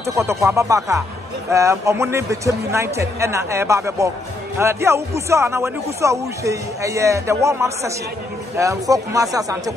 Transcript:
Kɔtɔkɔ aba back a ɔmo ne Bechem United ɛna ɛɛba abɛbɔ. Adeɛ a wogu so a na w'ani gu so a wohwɛ yi ɛyɛ the warm up session for Kumasi Asante.